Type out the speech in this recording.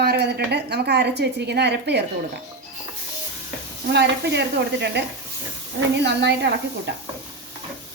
മാറി വന്നിട്ടുണ്ട്. നമുക്ക് അരച്ച് വെച്ചിരിക്കുന്ന അരപ്പ് ചേർത്ത് കൊടുക്കാം. നമ്മൾ അരപ്പ് ചേർത്ത് കൊടുത്തിട്ടുണ്ട്. അതിനി നന്നായിട്ട് ഇളക്കി കൂട്ടാം.